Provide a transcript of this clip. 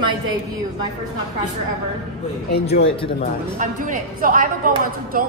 My debut, my first Nutcracker ever. Enjoy it to the max. I'm doing it. So I have a bow on, so don't.